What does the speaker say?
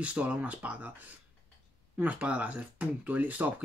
Pistola, una spada. Una spada laser, punto, stop.